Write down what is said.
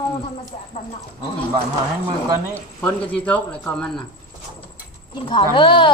ธรรมศาสตร์บ้านนอก โอ้ย บ้านเฮาแฮงมืดกว่านี้. ຝົນກໍຊິຕົກແລ້ວກໍມັນນະ. ກິນເຂົ້າເດີ